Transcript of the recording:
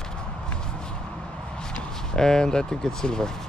And I think it's silver.